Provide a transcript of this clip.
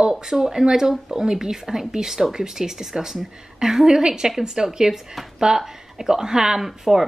Oxo in Lidl, but only beef. I think beef stock cubes taste disgusting. I really like chicken stock cubes, but I got ham for